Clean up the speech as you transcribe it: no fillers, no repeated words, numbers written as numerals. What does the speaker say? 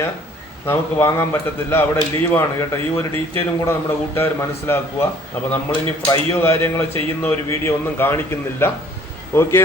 നമുക്ക് വാങ്ങാൻ പറ്റത്തില്ല, അവിടെ ലീവാണ് കേട്ടോ. ഈ ഒരു ഡീറ്റെയിലും കൂടെ നമ്മുടെ കൂട്ടുകാർ മനസ്സിലാക്കുക. അപ്പോൾ നമ്മളിനി ഫ്രൈയോ കാര്യങ്ങളോ ചെയ്യുന്ന ഒരു വീഡിയോ ഒന്നും കാണിക്കുന്നില്ല. ഓക്കെ.